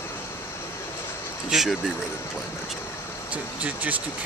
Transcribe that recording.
He should be ready to play next week. Just to